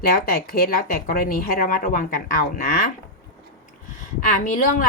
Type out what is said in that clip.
แล้วแต่เคสแล้วแต่กรณีให้ระมัดระวังกันเอานะ มีเรื่อง